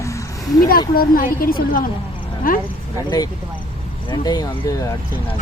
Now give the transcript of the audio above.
இமிடாகுளோர்னு அடிக்கடி சொல்லுவாங்களே. ரெண்டையும் வந்து அடிச்சிங்கன்னா.